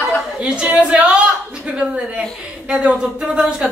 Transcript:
1位ですよ。ということでね、いやでもとっても楽しかった。